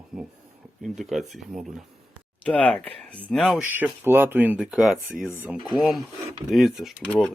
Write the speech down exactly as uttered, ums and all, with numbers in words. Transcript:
Ну, індикації модуля. Так, зняв ще плату індикації з замком. Дивіться, що тут робиться.